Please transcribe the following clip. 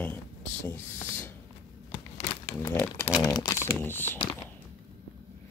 Clancy's. We got Clancy's.